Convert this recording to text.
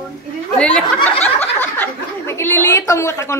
Lili. Nagililito mo ta.